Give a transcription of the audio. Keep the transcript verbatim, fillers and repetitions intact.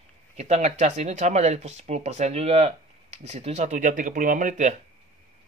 Kita ngecas ini sama dari sepuluh persen juga. Di situ satu jam tiga puluh lima menit ya.